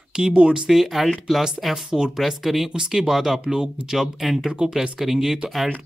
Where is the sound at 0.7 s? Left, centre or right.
Centre.